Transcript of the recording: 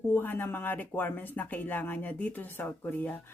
Kuha ng mga requirements na kailangan niya dito sa South Korea.